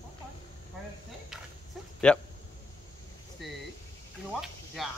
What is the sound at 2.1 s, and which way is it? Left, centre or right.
Speech, centre.